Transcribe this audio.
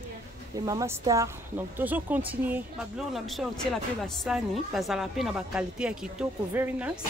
Les Mama Star. Donc tozo continuer babiloko na biso ya kotiela mpe basani, bazala mpe na baqualité ya kitoko, very nice.